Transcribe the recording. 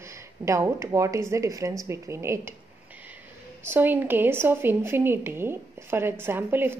doubt what is the difference between it. So in case of infinity, for example, if